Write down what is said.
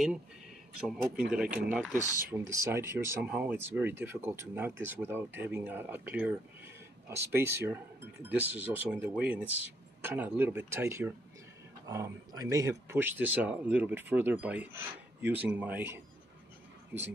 In. So I'm hoping that I can knock this from the side here somehow. It's very difficult to knock this without having a clear space here. This is also in the way, and it's kind of a little bit tight here. I may have pushed this a little bit further by using